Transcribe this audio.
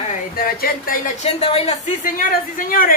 Ahí está la chenta y la chenta baila así, señoras y señores.